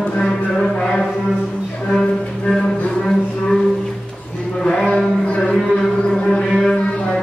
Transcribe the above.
Ταῖ υπέρ πάσης τῶν δούλων σου, Νικολάου, Μιχαήλ, Πρωτοπορέων.